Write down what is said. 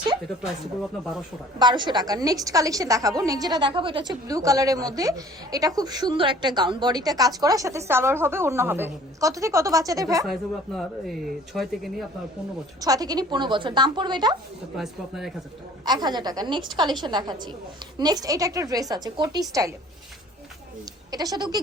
এটা প্রাইস পড়বে আপনার 1200 টাকা। 1200 টাকা। নেক্সট কালেকশন দেখাবো। নেক্সট যেটা দেখাবো, এটা হচ্ছে ব্লু কালারের মধ্যে। এটা খুব সুন্দর একটা গাউন, বডিতে কাজ করার সাথে সালোয়ার হবে, ওড়না হবে। কত থেকে কত বাচ্চাদের ভাইয়া? সাইজ হবে আপনার এই 6 থেকে নিয়ে আপনার 15 বছর। 6 থেকে নিয়ে 15 বছর। দাম পড়বে এটা? এটা প্রাইস পড়বে আপনার 1000 টাকা। 1000 টাকা। নেক্সট কালেকশন দেখাচ্ছি। নেক্সট এটা একটা ড্রেস আছে কোটি স্টাইলে। এটার সাথেও কি